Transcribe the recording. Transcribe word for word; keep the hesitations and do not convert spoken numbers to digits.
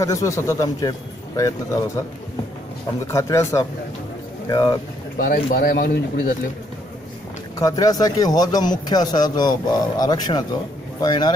खातीर सुद्दां सतत आमचे प्रयत्न चालू आसात. आमकां खात्री आसा ह्या बाराय बाराय मागणी तुमची पुरी जातल्यो. खात्री आसा की हो जो मुख्य आसा जो आरक्षणाचो तो येणाऱ्या.